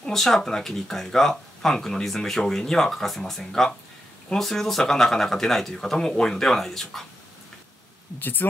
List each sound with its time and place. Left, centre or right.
0.0 s speech: centre
8.2 s speech: left